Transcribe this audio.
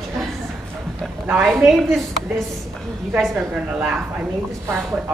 Now I made this, you guys are gonna laugh. I made this PowerPoint.